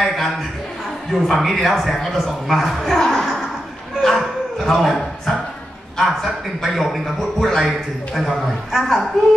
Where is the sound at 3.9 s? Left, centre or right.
Centre.